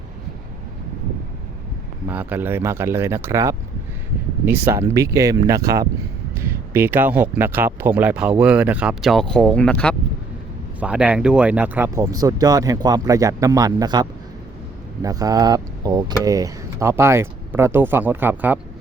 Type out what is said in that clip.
มากันเลยมากันเลยนะครับ นิสสันบิ๊กเอ็มนะครับ ปี 96 นะครับพวงมาลัย power นะครับ จอโค้งนะครับ ฝาแดงด้วยนะครับผมสุดยอดแห่งความประหยัดน้ำมันนะครับ นะครับ โอเค ต่อไปประตูฝั่งคนขับครับ